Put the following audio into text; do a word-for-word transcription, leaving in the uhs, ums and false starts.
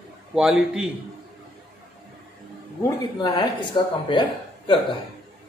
Quality, गुण कितना है, इसका कंपेयर करता है।